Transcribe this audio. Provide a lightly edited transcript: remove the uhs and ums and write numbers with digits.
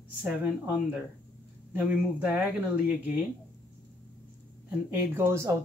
7 under. Then we move diagonally again, and 8 goes out.